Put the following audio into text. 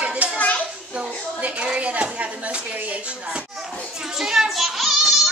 This is the area that we have the most variation on. Straight arms.